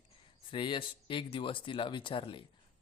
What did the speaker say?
श्रेयस एक दिवस तिला विचारले.